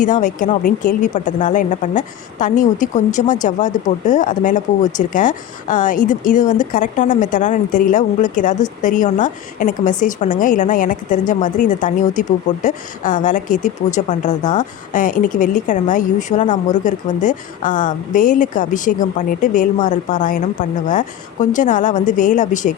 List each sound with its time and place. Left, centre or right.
0.0 s speech: left